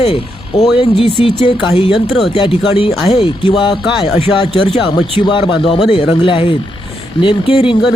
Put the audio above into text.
ONGCचे काही यंत्र त्या ठिकाणी आहे किंवा काय, अशा चर्चा मच्छीमार बांधवामध्ये रंगल्या आहेत. नेमके रिंगण.